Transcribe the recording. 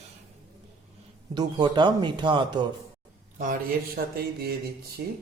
দু ফোঁটা মিঠা আতর। আর এর সাথেই দিয়ে দিচ্ছি।